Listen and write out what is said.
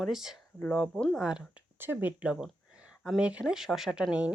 মরিচ, লবণ আর হচ্ছে বিট লবণ। আমি এখানে শসাটা নেইনি।